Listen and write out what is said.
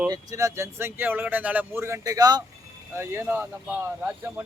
ಹೆಚ್ಚಿನ ಜನಸಂಖ್ಯೆ ಒಳಗಡೆ ನಾಳೆ 3 ಗಂಟೆಗ ಏನೋ ನಮ್ಮ ರಾಜ್ಯ.